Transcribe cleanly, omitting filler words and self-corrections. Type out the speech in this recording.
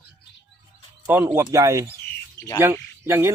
ต้นอวบใหญ่ อย่างนี้